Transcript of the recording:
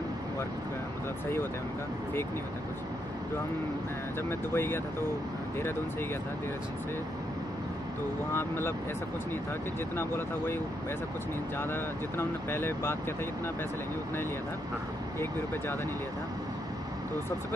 Work मतलब सही होता है उनका, फेक नहीं होता कुछ। जो हम जब मैं दुबई गया था तो देहरादून से ही गया था, देहरादून से, तो वहाँ मतलब ऐसा कुछ नहीं था कि जितना बोला था वही, ऐसा कुछ नहीं, ज़्यादा जितना उन्होंने पहले बात किया था इतना पैसे लेंगे उतना ही लिया था, एक भी रुपये ज़्यादा नहीं लिया था। तो सबसे।